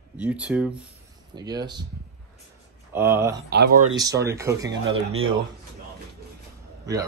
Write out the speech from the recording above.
YouTube, I guess. I've already started cooking another meal. We got